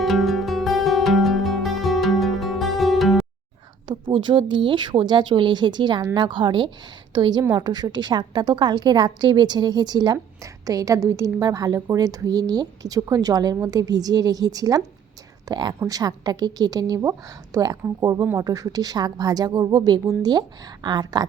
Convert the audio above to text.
তো পুজো দিয়ে সোজা চলে এসেছি রান্নাঘরে। তো এই যে মটরশুঁটি শাকটা তো কালকে রাত্রেই বেছে রেখেছিলাম, তো এটা 2-3 বার ভালো করে ধুয়ে নিয়ে কিছুক্ষণ জলের মধ্যে ভিজিয়ে রেখেছিলাম। তো এখন শাকটাকে কেটে নেব। তো এখন করব মটরশুঁটি শাক ভাজা করব বেগুন দিয়ে আর।